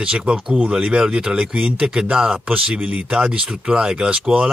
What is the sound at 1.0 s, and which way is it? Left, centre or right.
Speech, centre.